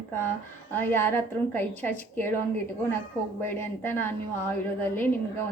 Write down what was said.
ಯಾರ ಹತ್ರ ಕೈ ಚಾಚಿ ಕೇಳೋಂಗೆ ಇಟ್ಕೊಳಕ್ಕೆ ಹೋಗಬೇಡಿ ಅಂತ ನಾನು ಆ ವಿಡಿಯೋದಲ್ಲಿ ನಿಮ್ಗೆ.